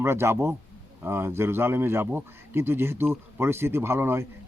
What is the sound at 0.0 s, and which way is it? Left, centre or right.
A man's voice, right.